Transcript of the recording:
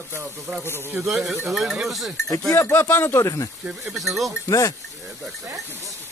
Και εδώ έπεσε. Εκεί από πάνω το έριχνε. Και έπεσε εδώ. Ναι. Εντάξει.